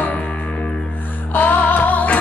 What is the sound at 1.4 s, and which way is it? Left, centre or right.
Music, left.